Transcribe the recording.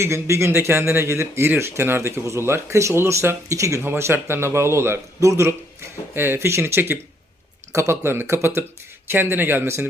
Bir gün, bir günde kendine gelir, erir kenardaki buzullar. Kış olursa 2 gün hava şartlarına bağlı olarak durdurup fişini çekip kapaklarını kapatıp kendine gelmesini.